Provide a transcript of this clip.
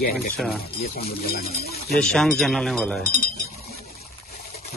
अच्छा, ये शंख जलाने वाला है।